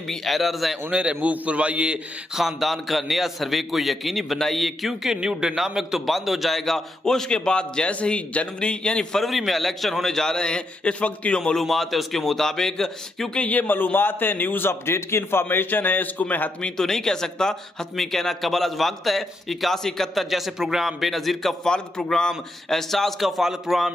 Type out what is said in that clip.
भी एरर्स हैं उन्हें रिमूव करवाइए, ख़ानदान का नया सर्वे को यकीनी बनाइए, क्योंकि न्यू डायनामिक तो बंद हो जाएगा। उसके बाद जैसे ही जनवरी यानी फरवरी में इलेक्शन होने जा रहे हैं, इस वक्त की जो मालूमात है उसके मुताबिक, क्योंकि ये मालूमात है, न्यूज़ अपडेट की इंफॉर्मेशन है, इसको मैं हतमी तो नहीं कह सकता, हतमी कहना कबल अज़ वक्त है। 8171 जैसे प्रोग्राम, बेनज़ीर कफ़ालत प्रोग्राम, एहसास कफ़ालत प्रोग्राम।